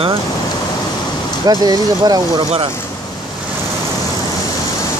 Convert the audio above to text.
ګد علی بره وګوره بره.